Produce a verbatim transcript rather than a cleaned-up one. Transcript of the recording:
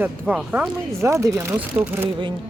два грами за дев'яносто гривень.